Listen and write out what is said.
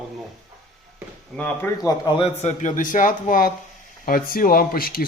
Одну. Наприклад, але це 50 Вт, а ці лампочки.